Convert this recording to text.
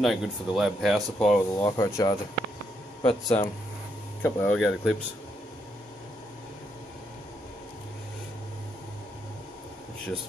No good for the lab power supply or the LiPo charger, but a couple of alligator clips. It's just